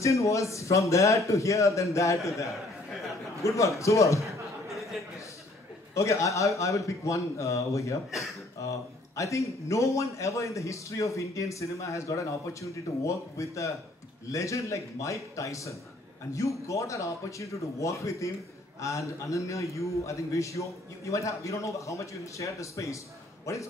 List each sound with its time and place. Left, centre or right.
0.0 s a man's voice: left
5.9 s a man's voice: left